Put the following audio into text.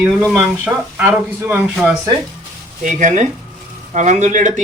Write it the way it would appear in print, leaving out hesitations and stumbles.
এই হলো মাংস, আরো কিছু মাংস আছে এইখানে। আলহামদুলিল্লাহ এটা।